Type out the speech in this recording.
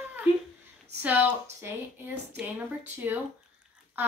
So today is day number 2.